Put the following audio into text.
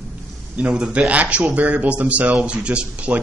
You know, the actual variables themselves, you just plug